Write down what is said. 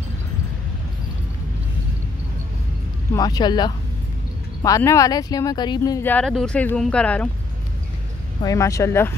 माशाल्लाह मारने वाला है, इसलिए मैं करीब नहीं जा रहा, दूर से ही जूम करा रहा हूँ। वही माशाल्लाह।